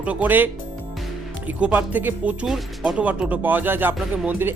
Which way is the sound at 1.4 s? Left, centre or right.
Right.